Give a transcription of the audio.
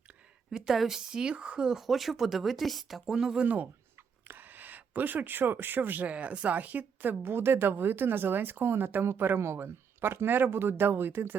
Вітаю всіх! Хочу подивитись таку новину. Пишуть, що вже Захід буде давити на Зеленського на тему перемовин. Партнери будуть давити.